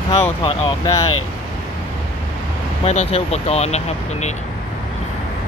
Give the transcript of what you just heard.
เข้าถอดออกได้ ไม่ต้องใช้อุปกรณ์นะครับตัวนี้